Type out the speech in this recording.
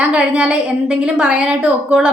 കഴിഞ്ഞാലേ എന്തെങ്കിലും പറയാനായിട്ട് ഒക്കുള്ളൂ.